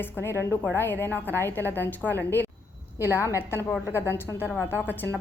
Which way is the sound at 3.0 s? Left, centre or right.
Left.